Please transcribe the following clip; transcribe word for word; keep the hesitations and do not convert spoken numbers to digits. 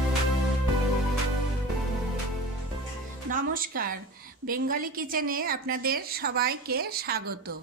নমস্কার, বেঙ্গলি কিচেনে আপনাদের সবাইকে স্বাগত।